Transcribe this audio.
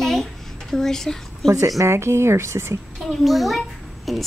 Was it Maggie or Sissy? Can you it? And